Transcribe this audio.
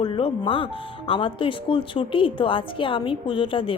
বলল, মা আমার তো স্কুল ছুটি, তো আজকে আমি পুজোটা দেব।